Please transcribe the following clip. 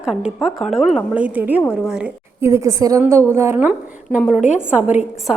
கண்டிப்பாக கடவுள் நம்மளை தேடியும் வருவார். இதுக்கு சிறந்த உதாரணம் நம்மளுடைய சபரி.